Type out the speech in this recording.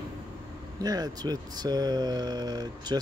Yeah, it's just.